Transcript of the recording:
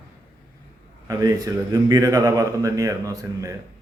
അഭിനയിച്ചിട്ടുള്ളത്. ഗംഭീര കഥാപാത്രം തന്നെയായിരുന്നു ആ സിനിമയിൽ.